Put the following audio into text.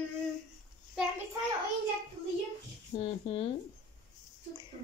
Ben bir tane oyuncak bulayım. Hı hı. Tuttum.